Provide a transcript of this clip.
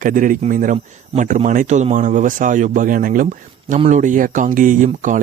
கதிரடிக்கும் இயந்திரம் மற்றும் அனைத்து விதமான விவசாய உபகரணங்களும் நம்மளுடைய காங்கேயம் காளை.